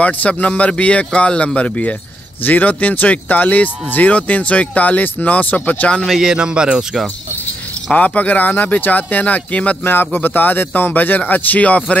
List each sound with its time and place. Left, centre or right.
0.0 s speech: left
6.0 s speech: centre
6.3 s speech: centre
7.9 s speech: left
9.8 s speech: left